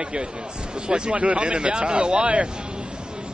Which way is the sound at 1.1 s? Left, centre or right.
Right.